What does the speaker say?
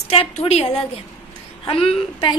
Step थोड़ी अलग है। हम पहले